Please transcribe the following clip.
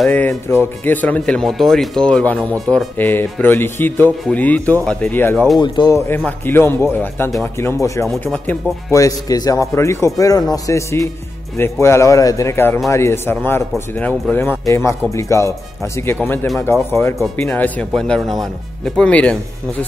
Adentro, que quede solamente el motor y todo el vanomotor prolijito, pulidito, batería del baúl, todo. Es más quilombo, es bastante más quilombo, lleva mucho más tiempo, pues que sea más prolijo, pero no sé si después a la hora de tener que armar y desarmar por si tenés algún problema es más complicado. Así que coméntenme acá abajo a ver qué opinan, a ver si me pueden dar una mano. Después miren, no sé.